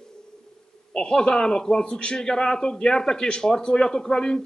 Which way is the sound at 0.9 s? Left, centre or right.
Left.